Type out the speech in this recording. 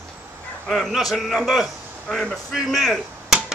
I am not a number. I am a free man.